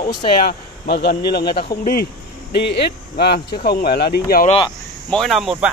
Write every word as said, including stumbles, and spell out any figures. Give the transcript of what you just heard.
Mẫu xe mà gần như là người ta không đi, đi ít à, chứ không phải là đi nhiều đâu ạ. Mỗi năm một vạn.